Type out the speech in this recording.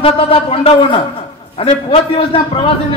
થતા હતા પાંડવોના, અને 5 દિવસના પ્રવાસે.